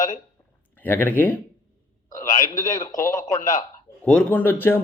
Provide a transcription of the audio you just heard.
ఎక్కడికి? రాజమండ్రి దగ్గర కోరుకొండ. కోరుకొండ వచ్చాం.